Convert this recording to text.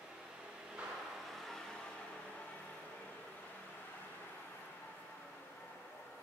(no speech)